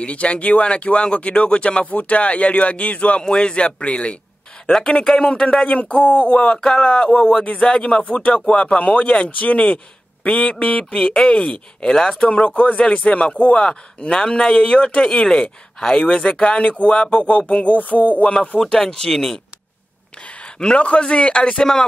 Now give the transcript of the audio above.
Ilichangiwa na kiwango kidogo cha mafuta yaliyoagizwa mwezi Aprili. Lakini kaimu mtendaji mkuu wa wakala wa uagizaji mafuta kwa pamoja nchini PBPA Erasto Mlokozi alisema kuwa namna yeyote ile haiwezekani kuwapo kwa upungufu wa mafuta nchini. Mlokozi alisema.